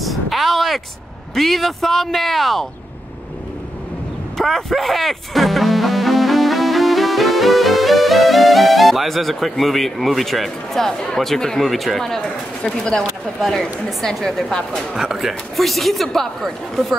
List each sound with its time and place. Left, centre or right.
0.0 s a sound: centre
1.3 s speech: centre
4.4 s speech: centre
12.6 s a woman's voice: centre
14.0 s a woman's voice: centre
15.0 s speech: centre